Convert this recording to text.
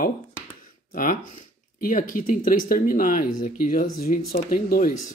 tá? E aqui tem três terminais, aqui já a gente só tem dois.